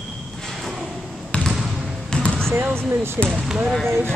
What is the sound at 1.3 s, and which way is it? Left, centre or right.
Basketball bounce, left.